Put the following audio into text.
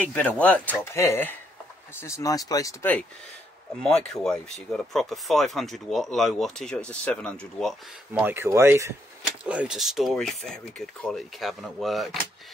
Big bit of worktop here. This is a nice place to be. A microwave, so you've got a proper 500 watt low wattage, it's a 700 watt microwave. Loads of storage, very good quality cabinet work.